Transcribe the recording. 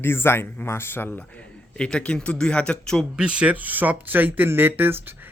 Design, মাশাআল্লাহ। এটা কিন্তু 2024-এর সবচাইতে লেটেস্ট।